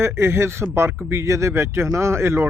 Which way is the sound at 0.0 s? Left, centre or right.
Right.